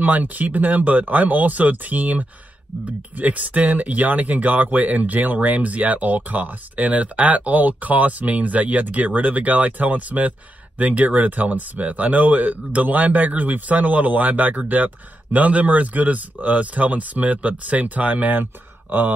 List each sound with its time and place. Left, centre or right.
0.0 s speech: right